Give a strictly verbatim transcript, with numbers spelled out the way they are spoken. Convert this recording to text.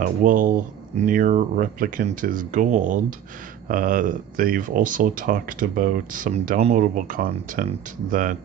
Uh, well, Nier Replicant is gold. Uh, they've also talked about some downloadable content that